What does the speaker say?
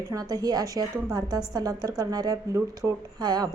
दक्षिणातही आशियातून भारतात स्थलांतर करणाऱ्या ब्लू थ्रोट ह्या.